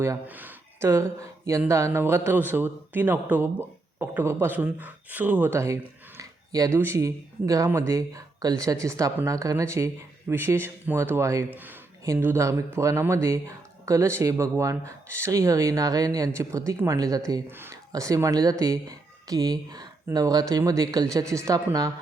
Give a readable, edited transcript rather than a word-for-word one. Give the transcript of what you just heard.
तर यंदा नवरात्र उत्सव 3 ऑक्टोबरपासून सुरू होत आहे. या दिवशी घरामध्ये कलशाची स्थापना करण्याचे विशेष महत्त्व आहे. हिंदू धार्मिक पुराणामध्ये कलश हे भगवान श्रीहरी नारायण यांचे प्रतीक मानले जाते. असे मानले जाते की नवरात्रीमध्ये कलशाची स्थापना.